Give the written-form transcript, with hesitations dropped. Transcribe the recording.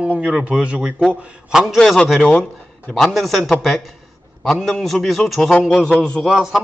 성공률을 보여주고 있고, 광주에서 데려온 만능 센터백, 만능 수비수 조성권 선수가